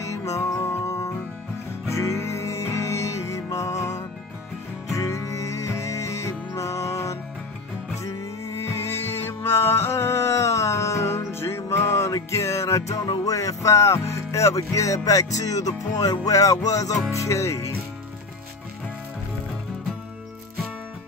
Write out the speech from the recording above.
On, dream on, dream on, dream on, dream on again. I don't know if I'll ever get back to the point where I was okay.